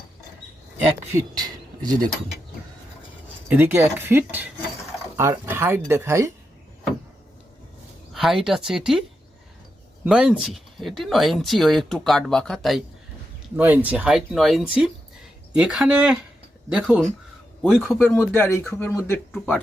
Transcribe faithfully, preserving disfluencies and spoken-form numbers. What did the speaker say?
এক ফিট। এই যে দেখুন, এদিকে এক ফিট। আর হাইট দেখাই, হাইট আছে এটি নয় ইঞ্চি, এটি নয় ইঞ্চি, ওই একটু কাট বাঁকা তাই নয় ইঞ্চি, হাইট নয় ইঞ্চি। এখানে দেখুন ওই খোপের মধ্যে আর এই খোপের মধ্যে একটু।